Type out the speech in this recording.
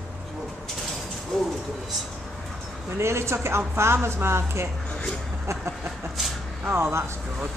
Come on. Oh, goodness. We nearly took it on farmer's market. Oh, that's good.